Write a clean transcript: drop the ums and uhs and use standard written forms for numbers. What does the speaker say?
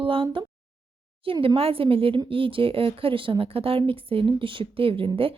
Kullandım. Şimdi malzemelerim iyice karışana kadar mikserin düşük devrinde.